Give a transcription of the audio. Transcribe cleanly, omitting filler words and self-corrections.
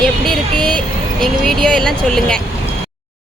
எப்படி இருக்குது எங்கள் வீடியோ எல்லாம் சொல்லுங்கள்.